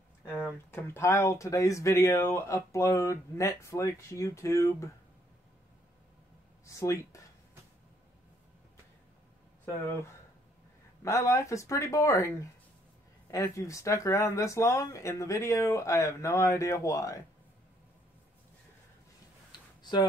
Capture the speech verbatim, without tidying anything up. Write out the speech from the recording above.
Um, compile today's video, upload, Netflix, YouTube, sleep. So, my life is pretty boring. And if you've stuck around this long in the video, I have no idea why. So,